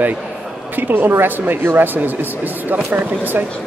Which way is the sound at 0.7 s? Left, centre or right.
Right.